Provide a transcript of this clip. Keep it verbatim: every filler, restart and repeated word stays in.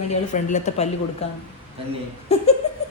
വേണ്ടി അയാൾ ഫ്രണ്ടിലത്തെ പല്ല് കൊടുക്കാം. തന്നെ.